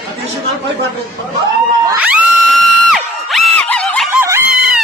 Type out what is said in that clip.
Additional 500.